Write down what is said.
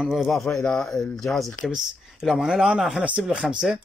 واضافه إلى الجهاز الكبس الأمانة. الآن راح نحسب له 5.